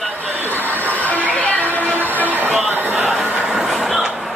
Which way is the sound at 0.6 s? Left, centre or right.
Right.